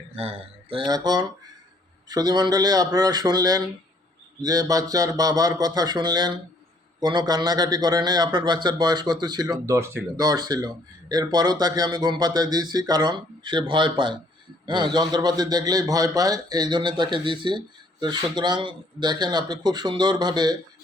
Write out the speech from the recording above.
হ্যাঁ, তো এখন সুধীমণ্ডলী আপনারা শুনলেন যে বাচ্চার বাবার কথা শুনলেন, কোনো কান্নাকাটি করে নাই। আপনার বাচ্চার বয়স কত ছিল? 10 ছিল। 10 ছিল। এরপরেও তাকে আমি ঘুম পাতায় দিয়েছি, কারণ সে ভয় পায়। হ্যাঁ, যন্ত্রপাতি দেখলেই ভয় পায়, এই জন্যে তাকে দিয়েছি। তো সুতরাং দেখেন আপনি খুব সুন্দরভাবে।